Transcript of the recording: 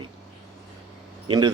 இன்று.